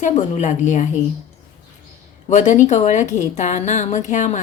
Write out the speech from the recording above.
बनू लागली आहे. वदनी कवळ घेता नाम घ्या.